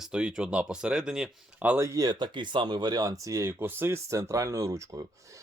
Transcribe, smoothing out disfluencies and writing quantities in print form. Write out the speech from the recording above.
Стоїть одна посередині, але є такий самий варіант цієї коси з центральною ручкою.